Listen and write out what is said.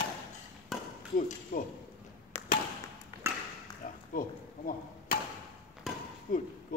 Good, go. Yeah, go. Come on. Good, go.